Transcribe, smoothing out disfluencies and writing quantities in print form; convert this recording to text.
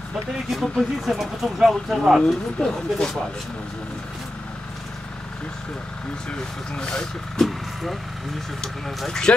Батарейки по позициям, а потом жалуются рации. Заколебали. Миша, пацаны, зайчик? Миша, пацаны, зайчик?